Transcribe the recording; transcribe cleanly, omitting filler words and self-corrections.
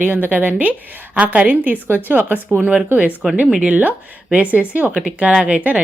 ఉంది కదండి, ఆ కర్రీని తీసుకొచ్చి ఒక స్పూన్ వరకు వేసుకోండి. మిడిల్లో వేసేసి ఒక టిక్కాలాగా అయితే.